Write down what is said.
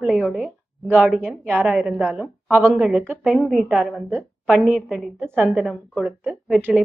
மாப்பிள்ளையோடைய Guardian யாரா இருந்தாலும் அவங்களுக்கு பெண் வீட்டார் வந்து பன்னீர் தெளித்து சந்தனம் கொடுத்து வெற்றிலை.